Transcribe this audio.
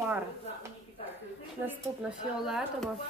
Пара. Наступна фіолетова.